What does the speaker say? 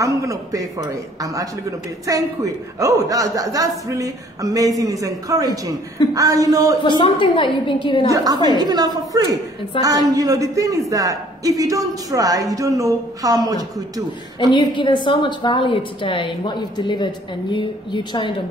I'm going to pay for it. I'm actually going to pay 10 quid. Oh, that's really amazing. It's encouraging. And you know, for something that you've been giving out for free. I've been giving out for free. Exactly. And you know, the thing is that if you don't try, you don't know how much you could do. And you've given so much value today in what you've delivered, and you trained on